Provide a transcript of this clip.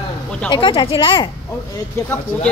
Es koj tsav tsis laib.